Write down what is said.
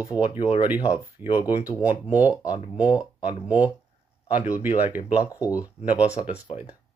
For what you already have. You are going to want more and more and more, and you'll be like a black hole, never satisfied.